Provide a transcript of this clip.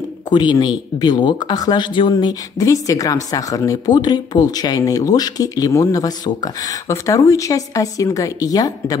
Куриный белок охлажденный, 200 грамм сахарной пудры, пол чайной ложки лимонного сока. Во вторую часть айсинга я добавляю